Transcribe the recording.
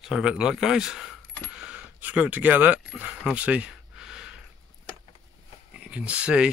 Sorry about the light, guys. Screw it together. Obviously, you can see.